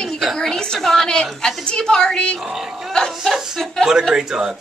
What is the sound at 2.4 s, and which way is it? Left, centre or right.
Speech, centre.